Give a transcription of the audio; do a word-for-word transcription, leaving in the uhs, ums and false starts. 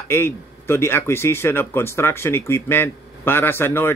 Aid to the Acquisition of Construction Equipment para sa North.